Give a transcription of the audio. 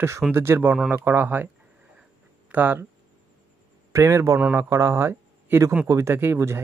সৌন্দর্যের বর্ণনা করা হয়, তার প্রেমের বর্ণনা করা হয়, এরকম কবিতাকেই বোঝায়।